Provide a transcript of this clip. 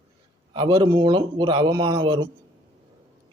அவர் மூலம் ஒரு அவமானம் வரும்.